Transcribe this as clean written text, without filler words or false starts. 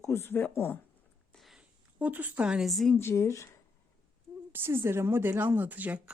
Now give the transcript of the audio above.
9 ve 10. 30 tane zincir. Sizlere modeli anlatacak.